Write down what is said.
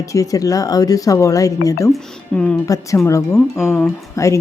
വെച്ചിട്ടുള്ള ആ ഒരു സവോള അരിഞ്ഞതും പച്ചമുളകും.